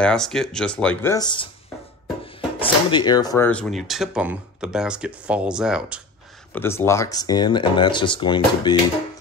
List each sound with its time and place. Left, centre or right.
0.0 s speech: centre
2.6 s speech: centre
6.5 s speech: centre